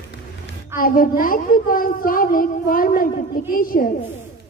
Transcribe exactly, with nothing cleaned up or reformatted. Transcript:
I would like to call Souvik for multiplication.